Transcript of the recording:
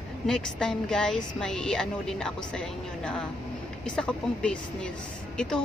Next time guys, may iano din ako sa inyo na isa ko pong business. Ito.